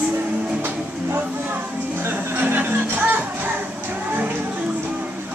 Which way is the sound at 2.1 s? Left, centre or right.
Right.